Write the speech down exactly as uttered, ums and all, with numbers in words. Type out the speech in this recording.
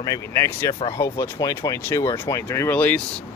Maybe next year for a hopeful twenty twenty-two or twenty-three release.